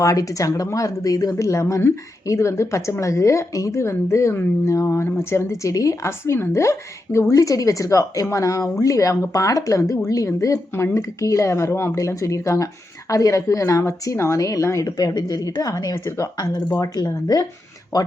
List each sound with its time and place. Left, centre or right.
0.0 s a woman's voice: left
14.9 s a woman's voice: left